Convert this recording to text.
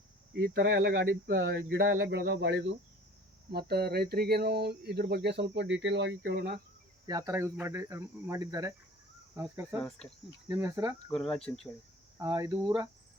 ಈ ಥರ ಎಲ್ಲ ಗಾಡಿ ಗಿಡ ಎಲ್ಲ ಬೆಳೆದಾವ ಬಾಳಿದು. ಮತ್ತು ರೈತರಿಗೇನು ಇದ್ರ ಬಗ್ಗೆ ಸ್ವಲ್ಪ ಡೀಟೇಲ್ ಆಗಿ ಕೇಳೋಣ, ಯಾವ ಥರ ಯೂಸ್ ಮಾಡಿದ್ದಾರೆ. ನಮಸ್ಕಾರ ಸರ್. ನಮಸ್ಕಾರ. ನಿಮ್ಮ ಹೆಸರು? ಗುರುರಾಜ್ ಚಿಂಚೋಳಿ. ಇದು ಊರ?